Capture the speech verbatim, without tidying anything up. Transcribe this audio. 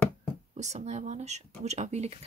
with some nail varnish, which I really